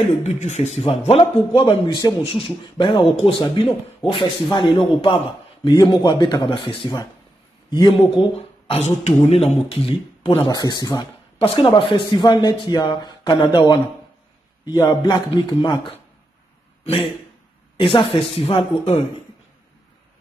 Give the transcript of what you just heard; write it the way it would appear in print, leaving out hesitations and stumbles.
Le but du festival. Voilà pourquoi bamusicien mosusu bayaka kokosa bino o festival eloko pamba, mais ye moko abetaka bafestival, ye moko azotourne na mokili mpona bafestival, parce que na bafestival net ya Canada wana ya Black Mic Mac, mais eza festival au 1.